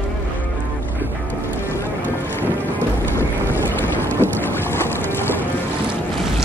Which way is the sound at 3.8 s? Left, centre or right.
Left.